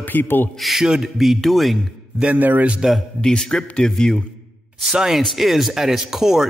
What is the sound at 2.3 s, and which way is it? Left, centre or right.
Speech, right.